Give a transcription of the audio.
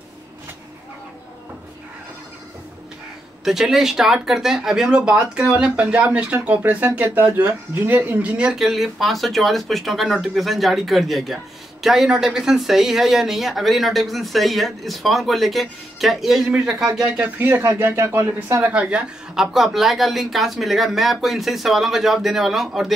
तो चलिए स्टार्ट करते हैं। अभी हम लोग बात करने वाले हैं पंजाब नेशनल कॉर्पोरेशन के तहत जो है जूनियर इंजीनियर के लिए 544 पोस्टों का नोटिफिकेशन जारी कर दिया गया। क्या ये नोटिफिकेशन सही है या नहीं है? अगर ये नोटिफिकेशन सही है तो इस फॉर्म को लेके क्या एज लिमिट रखा गया, क्या फी रखा गया, क्या क्वालिफिकेशन रखा गया, आपको अप्लाई का लिंक कहाँ से मिलेगा, मैं आपको इन सही सवालों का जवाब देने वाला हूँ। और